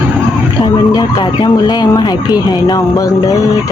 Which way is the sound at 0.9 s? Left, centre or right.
Left.